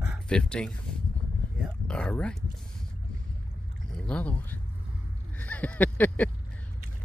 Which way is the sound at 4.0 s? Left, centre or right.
Centre.